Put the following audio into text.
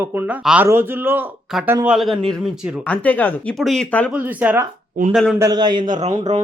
ఆ రోజుల్లో కటన్ వాల్ గా నిర్మించారు. అంతేకాదు ఇప్పుడు ఈ తలుపులు చూసారా, ఉండలుండలుగా ఏందో రౌండ్ రౌండ్.